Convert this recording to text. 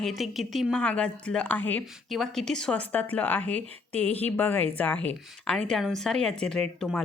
ते किती महागातलं आहे किंवा किती स्वस्तातलं आहे तेही बघायचं आहे आणि त्यानुसार याचे रेट तुम्हाला.